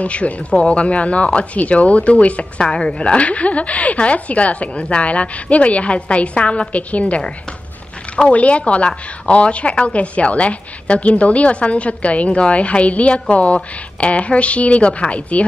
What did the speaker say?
存貨咁樣咯。我遲早都會食晒佢噶啦，係一次過就食唔晒啦。呢個嘢係第三粒嘅 Kinder。哦，呢一個啦，我 check out 嘅時候呢，就見到呢個新出嘅，應該係呢一個Hershey 呢個牌子。